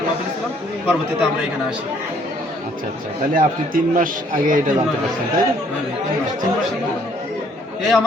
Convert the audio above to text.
মাহফিলে ছিলাম, পরবর্তীতে আমরা এখানে আসি। আচ্ছা আচ্ছা, তাহলে আপনি 3 মাস আগে এটা জানতে পারছেন, তাই তো? হ্যাঁ, 3 মাস, 3 মাসের মতো। এই আমার।